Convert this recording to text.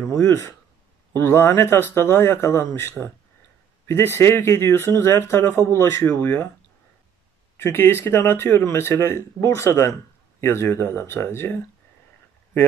Uyuz. Bu lanet hastalığa yakalanmışlar. Bir de sevk ediyorsunuz, her tarafa bulaşıyor bu ya. Çünkü eskiden atıyorum mesela Bursa'dan yazıyordu adam sadece. Veya